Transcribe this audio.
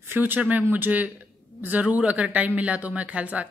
Future में मुझे ज़रूर अगर टाइम मिला तो मैं खैलसा।